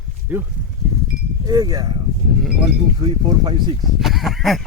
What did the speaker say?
ये क्या, 1 2 3 4 5 6.